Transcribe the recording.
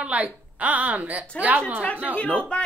Like, y'all gonna, no. He don't bite.